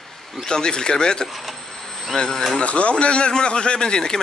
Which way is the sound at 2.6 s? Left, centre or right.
Left.